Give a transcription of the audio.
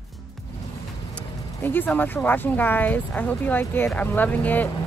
Thank you so much for watching, guys. I hope you like it. I'm loving it.